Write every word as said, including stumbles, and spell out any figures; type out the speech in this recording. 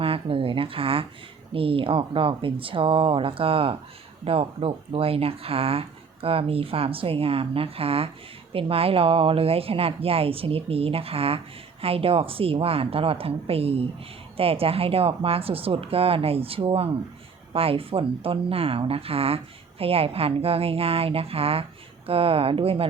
ากๆเลยนะคะ นี่ออกดอกเป็นช่อแล้วก็ดอกดกด้วยนะคะ ก็มีความสวยงามนะคะ เป็นไม้รอเลื้อยขนาดใหญ่ชนิดนี้นะคะ ให้ดอกสีหวานตลอดทั้งปี แต่จะให้ดอกมากสุดๆก็ในช่วงปลายฝนต้นหนาวนะคะ ขยายพันธุ์ก็ง่าย ๆนะคะ ก็ด้วยเม